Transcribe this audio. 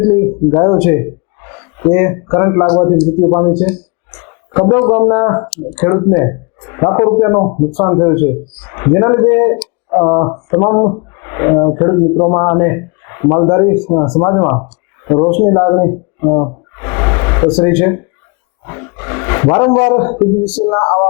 જેટલી ગાયો છે એ કરંટ લાગવાથી મૃત્યુ પામી છે. કબરાઉ ગામના ખેડૂતને લાખો રૂપિયાનું નુકસાન થયું છે, જેના લીધે તમામ ખેડૂત મિત્રોમાં અને માલધારી સમાજમાં રોષની લાગણી પસરી છે. વારંવાર પીજીવીસીએલના આવા